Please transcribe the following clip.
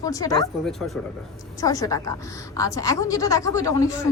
পড়ছে এটা? প্রাইস পড়বে 600 টাকা। 600 টাকা। আচ্ছা, এখন যেটা দেখাবো এটা অনেক।